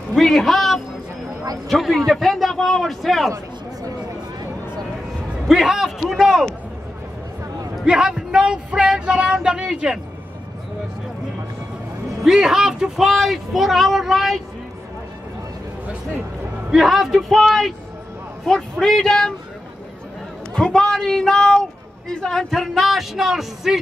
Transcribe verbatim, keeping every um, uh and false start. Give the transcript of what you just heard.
We have to be defend of ourselves. We have to know we have no friends around the region. We have to fight for our rights. We have to fight for freedom. Kobani now is an international city.